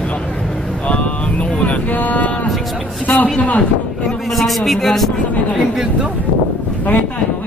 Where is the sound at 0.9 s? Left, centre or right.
Left.